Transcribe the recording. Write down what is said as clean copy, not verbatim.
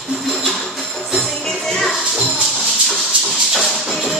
Sing it out.